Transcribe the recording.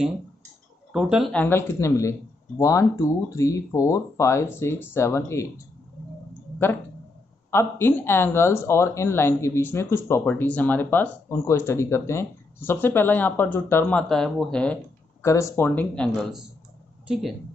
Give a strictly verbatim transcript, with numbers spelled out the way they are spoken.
Total angle कितने मिले? One two three four five six seven eight, correct. अब इन angles और इन line के बीच में कुछ प्रॉपर्टीज हमारे पास, उनको स्टडी करते हैं। तो सबसे पहला यहाँ पर जो टर्म आता है वो है करस्पॉन्डिंग एंगल्स, ठीक है।